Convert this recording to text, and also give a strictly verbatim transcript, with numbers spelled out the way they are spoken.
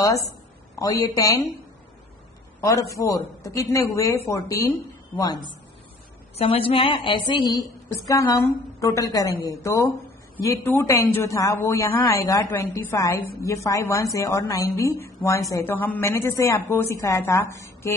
दस और ये टेन और फोर, तो कितने हुए? Fourteen ones. समझ में आया? ऐसे ही उसका हम टोटल करेंगे तो ये टू टेन जो था वो यहाँ आएगा ट्वेंटी फाइव, ये फाइव वंस है और नाइन भी वंस है। तो हम मैंने जैसे आपको सिखाया था कि।